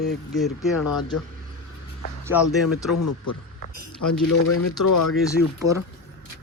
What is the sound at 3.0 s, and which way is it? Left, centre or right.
Speech, left.